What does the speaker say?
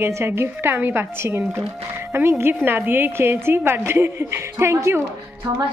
গেছে, আর গিফটটা আমি পাচ্ছি, কিন্তু আমি গিফট না দিয়েই খেয়েছি, but thank you. 6 mass.